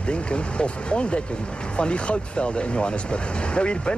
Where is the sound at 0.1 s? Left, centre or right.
Left.